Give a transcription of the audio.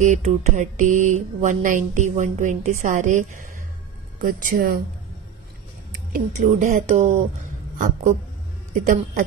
230, 190, 120 सारे कुछ इंक्लूड है, तो आपको एकदम।